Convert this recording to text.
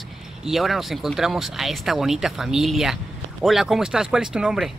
Y ahora nos encontramos a esta bonita familia. Hola, ¿cómo estás? ¿Cuál es tu nombre?